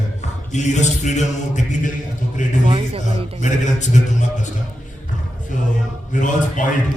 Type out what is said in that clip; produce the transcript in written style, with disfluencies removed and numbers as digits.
ಇಲ್ಲಿ ಇರೋಷ್ಟು freedom technically ಅಥವಾ creatively ಬೇರೆ ಕಡೆ ಸಿಗೋದು ತುಂಬ ಕಷ್ಟ. So we're all spoiled.